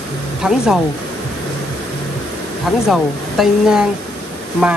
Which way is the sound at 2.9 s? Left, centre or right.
Centre.